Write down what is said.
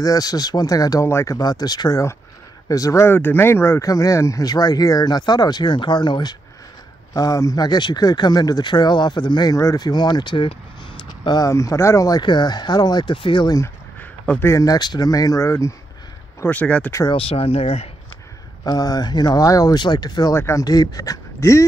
This is one thing I don't like about this trail, is the road, the main road coming in is right here, and I thought I was hearing car noise. I guess you could come into the trail off of the main road if you wanted to, but I don't like the feeling of being next to the main road. And of course, I got the trail sign there. You know, I always like to feel like I'm deep, deep.